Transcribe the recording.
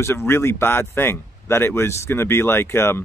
Was a really bad thing, that it was going to be like